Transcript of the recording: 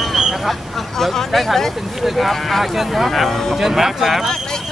นะครับเดี๋ยวได้ถ่ายรูปเต็มที่เลยครับเชิญครับเชิญครับ ครับ